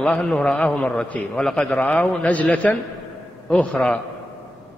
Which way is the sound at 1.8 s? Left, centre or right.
Left.